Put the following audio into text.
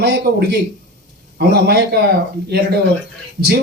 ಅಮಾಯಕ ಹುಡುಗಿ, ಅವನ ಅಮಾಯಕ ಎರಡು ಜೀವ.